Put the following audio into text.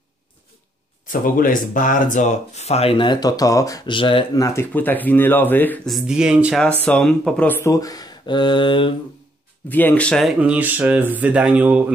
Co w ogóle jest bardzo fajne, to to, że na tych płytach winylowych zdjęcia są po prostu większe niż w wydaniu.